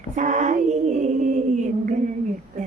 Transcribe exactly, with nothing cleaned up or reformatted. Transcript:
சாயியே எங்கள்.